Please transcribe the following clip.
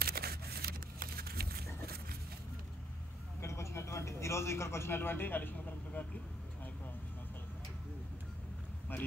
ఇక్కడికి వచ్చినటువంటి ఈరోజు ఇక్కడికి వచ్చినటువంటి అడిషనల్ కలెక్టర్ గారికి నా యొక్క నమస్కారం సార్. మరి.